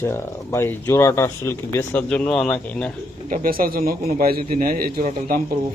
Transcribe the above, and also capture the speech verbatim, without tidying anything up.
আচ্ছা ভাই, জোড়াটা আসলে কি বেচার জন্য নাকি না? এটা বেচার জন্য কোনো ভাই যদি নেয়, এই জোড়াটার দাম পড়বো।